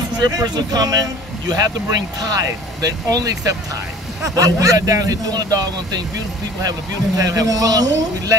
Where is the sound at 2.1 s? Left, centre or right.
Right.